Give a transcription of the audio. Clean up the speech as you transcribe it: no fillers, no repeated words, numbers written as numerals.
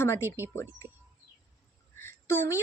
আমাদের বিপরীতে। তুমি।